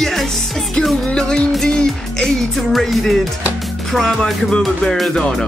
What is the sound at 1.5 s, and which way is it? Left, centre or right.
Speech, centre.